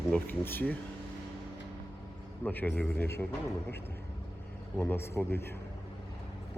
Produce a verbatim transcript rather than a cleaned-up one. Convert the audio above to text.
В кінці, в началі, верніше, рулона, бачите, вона сходить.